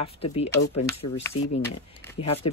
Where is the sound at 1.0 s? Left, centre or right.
Left.